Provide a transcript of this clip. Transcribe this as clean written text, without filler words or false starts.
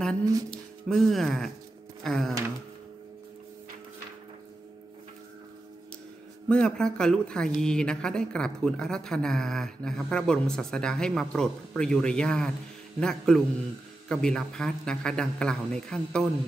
นั้นเมื่อพระกลุทายีนะคะได้กราบทูลอาราธนานะคะพระบรมศาสดาให้มาโปรดพระประยุรญาติณกรุงกบิลพัสนะคะดังกล่าวในข้างต้น